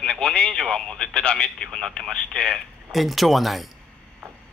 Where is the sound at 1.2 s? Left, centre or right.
Left.